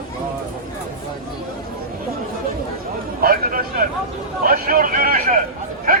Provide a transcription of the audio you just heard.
Arkadaşlar, başlıyoruz yürüyüşe. Tek